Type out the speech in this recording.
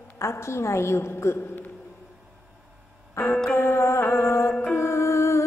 秋がゆく。赤く。